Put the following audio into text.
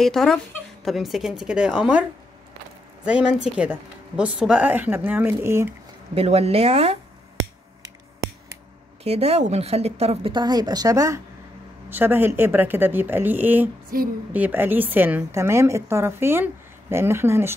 اي طرف. طب امسكي انت كده يا قمر زي ما انت كده. بصوا بقى إحنا بنعمل إيه بالولاعه كده، وبنخلي الطرف بتاعها يبقى شبه الابره كده، بيبقى ليه إيه؟ سن. بيبقى ليه سن. تمام، الطرفين، لأن إحنا هنشتغل.